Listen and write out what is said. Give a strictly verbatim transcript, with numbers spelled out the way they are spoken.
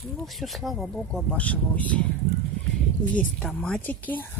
Ну, все, слава богу, обошлось. Есть томатики.